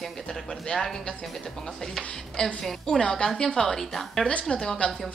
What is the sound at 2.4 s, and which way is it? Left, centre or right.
Speech, left.